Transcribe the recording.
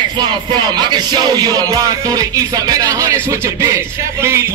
Where I'm from, I can show you. I'm riding through the east, I'm in the hundreds with your bitch. Me.